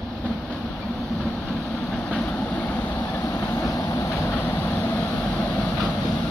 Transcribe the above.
(no speech)